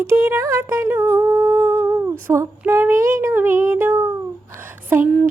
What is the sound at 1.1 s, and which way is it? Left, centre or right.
Female singing, right.